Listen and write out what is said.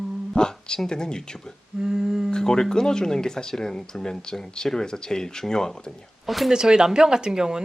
아, 침대는 유튜브. 그거를 끊어주는 게 사실은 불면증 치료에서 제일 중요하거든요. 근데 저희 남편 같은 경우는.